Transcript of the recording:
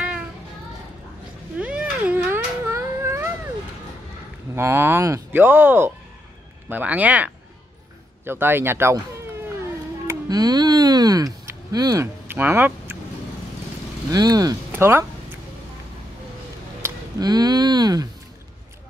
Ngon. Vô. Mời bạn ăn nhé. Dâu tây nhà trồng. Ngon lắm. Thơm lắm.